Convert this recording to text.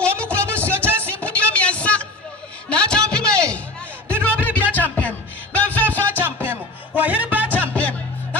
Wɔn mu kuro mu nsuo kyɛnsee puduo mmiɛnsa na Akyampem ee, dodoɔ biribi Akyampem, bɛnfɛɛfɛ Akyampem, wɔhene ba Akyampem.